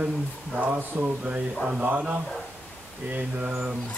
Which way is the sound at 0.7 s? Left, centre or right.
Right.